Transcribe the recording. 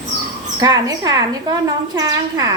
ค่ะนี่ค่ะ นี่ก็น้องช้างค่ะ